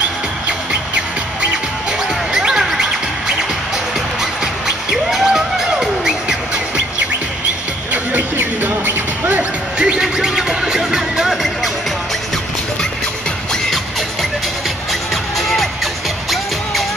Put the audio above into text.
比较幸运的啊！来，提前交给我们的小丑演员。